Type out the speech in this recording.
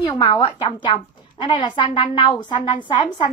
Nhiều màu á, chồng chồng. Ở đây là xanh đanh nâu, xanh đanh xám, xanh.